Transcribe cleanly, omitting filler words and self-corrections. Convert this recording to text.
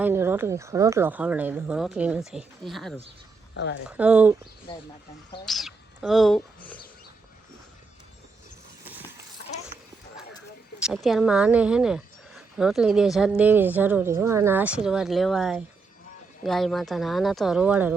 એને રોટલો ખવડાવી દઉં, રોટલી નથી. એ સારું સવારે. હવ. ગાય માતાને ખવડાવે. હવ. અત્યારમાં આને હે ને રોટલી દે દેવી જરૂરી હો. આના આશીર્વાદ લેવાય ગાય માતાના. આના તો રોવાડે.